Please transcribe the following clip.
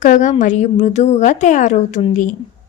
చిక్కగా మరియు మృదువుగా తయారవుతుంది.